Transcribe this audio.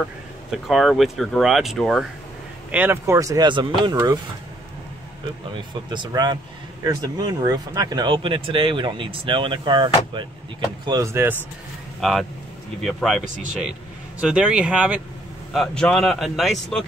The car with your garage door. And of course it has a moonroof. Oop, let me flip this around. Here's the moonroof. I'm not going to open it today. We don't need snow in the car, but you can close this to give you a privacy shade. So there you have it, Jonna, a nice look.